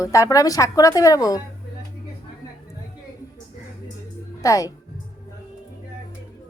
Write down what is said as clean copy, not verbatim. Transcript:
তারপর আমি শাক করাতে বেরোবো। তাই।